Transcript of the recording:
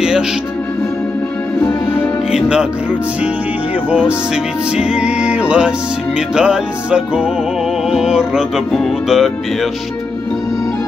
И на груди его светилась медаль за город Будапешт.